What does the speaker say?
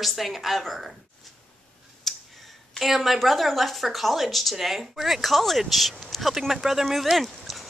Worst thing ever. And my brother left for college today. We're at college, helping my brother move in.